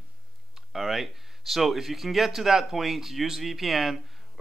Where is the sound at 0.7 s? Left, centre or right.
Centre.